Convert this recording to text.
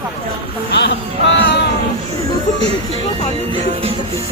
너 선배님 기뻐서 알려주고.